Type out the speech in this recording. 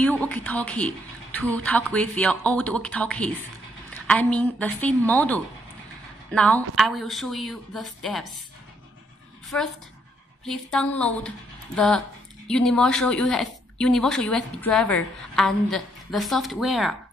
New walkie-talkie to talk with your old walkie-talkies. I mean the same model. Now I will show you the steps. First, please download the universal USB driver and the software.